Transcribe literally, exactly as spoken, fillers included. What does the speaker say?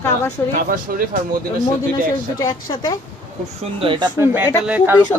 কাবা শরীফ, কাবা শরীফ আর Medina শরীফ দুইটা Medina শরীফ দুটো একসাথে। খুব সুন্দর। এটা আপনার সুন্দর, এটা মেটালের খুবই।